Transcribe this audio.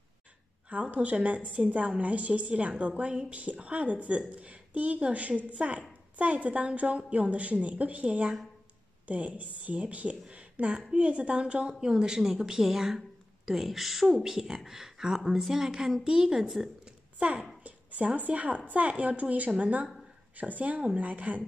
好，同学们，现在我们来学习两个关于撇画的字。第一个是在，在字当中用的是哪个撇呀？对，斜撇。那月字当中用的是哪个撇呀？对，竖撇。好，我们先来看第一个字，在。想要写好在要注意什么呢？首先我们来看。